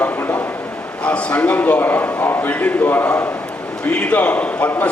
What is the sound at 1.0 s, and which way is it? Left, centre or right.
A man's voice, centre.